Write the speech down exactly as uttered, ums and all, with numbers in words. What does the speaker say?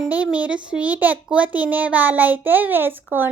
మీరు స్వీట్ ఎక్కువ తినే వాళ్ళైతే వేసుకోండి.